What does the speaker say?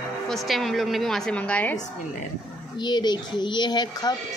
First time हम लोग ने भी वहाँ से मंगाया है। ये देखिए, ये है खप।